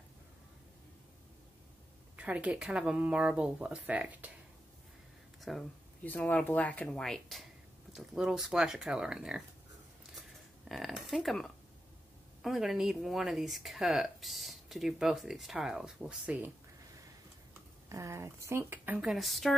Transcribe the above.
Try to get kind of a marble effect. So using a lot of black and white with a little splash of color in there. I think I'm only going to need one of these cups to do both of these tiles. We'll see. I think I'm going to start